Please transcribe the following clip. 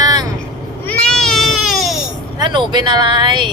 ง ไม่ แล้วหนูเป็นอะไร?